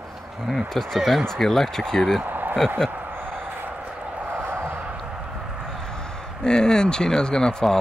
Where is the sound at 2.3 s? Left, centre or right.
Right.